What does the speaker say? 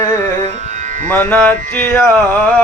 मनाची.